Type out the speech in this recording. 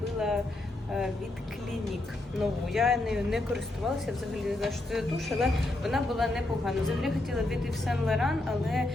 Купила від Clinique нову. Я нею не користувалася, взагалі не знаю, що це за туш, але вона була непогана. Взагалі хотіла від Yves Saint Laurent, але